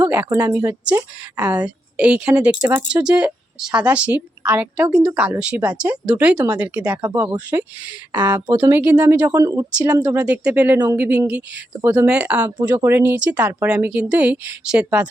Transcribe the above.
এখন আমি হচ্ছে এইখানে দেখতে পাচ্ছ যে সাদা শিব, আরেকটাও কিন্তু কালো শিব আছে, দুটোই তোমাদেরকে দেখাবো অবশ্যই। প্রথমে কিন্তু আমি যখন উঠছিলাম তোমরা দেখতে পেলে নঙ্গি ভিঙ্গি, তো প্রথমে পুজো করে নিয়েছি, তারপরে আমি কিন্তু এই শ্বেত পাথর।